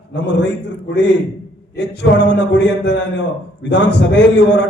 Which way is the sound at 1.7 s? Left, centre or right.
Left.